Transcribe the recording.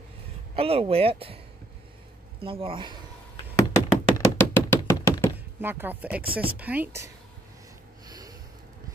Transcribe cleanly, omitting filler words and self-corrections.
A little wet. And I'm going to knock off the excess paint.